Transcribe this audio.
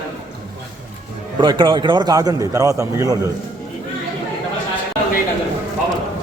ఇప్పుడు ఇక్కడ వరకు ఆగండి, తర్వాత మిగిలిన వాళ్ళు.